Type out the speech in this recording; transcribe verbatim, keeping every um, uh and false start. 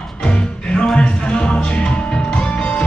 Te robaré esta noche.